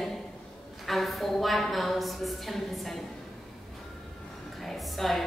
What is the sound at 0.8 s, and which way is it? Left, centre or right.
A woman's voice, centre.